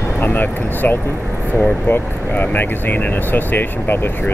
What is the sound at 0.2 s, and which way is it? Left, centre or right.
Speech, left.